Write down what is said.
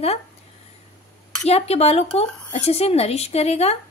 ये आपके बालों को अच्छे से नरिश करेगा।